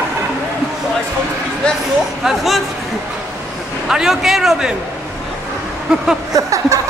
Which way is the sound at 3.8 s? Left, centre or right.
Centre.